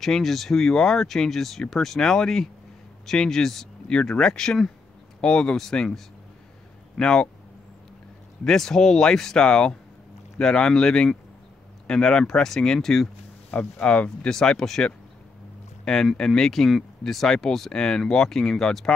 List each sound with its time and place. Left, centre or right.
0.0 s speech: centre
7.0 s speech: centre
8.5 s speech: centre
13.5 s speech: centre